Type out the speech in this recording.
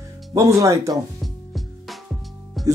Vamos lá então.